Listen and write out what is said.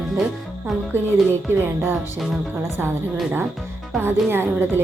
നമുക്കിനി ഇതിലേക്ക് വേണ്ട ആവശ്യങ്ങൾക്കുള്ള സാധനങ്ങൾ ഇടാം. അപ്പോൾ ആദ്യം ഞാനിവിടെ.